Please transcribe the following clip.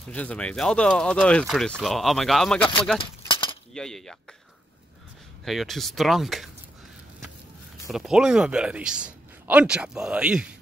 Which is amazing. Although he's pretty slow. Oh my god, oh my god, oh my god. Yeah, yeah, yeah. Okay, you're too strong for the pulling abilities. Aren't ya, boy?